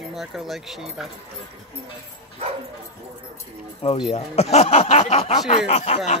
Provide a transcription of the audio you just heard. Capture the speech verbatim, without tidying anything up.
Marco likes Sheba. Oh yeah. Too fun.